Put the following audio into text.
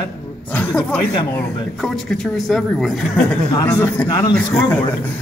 That seemed to deflate them a little bit. Coach contributes to every win. Not on the scoreboard.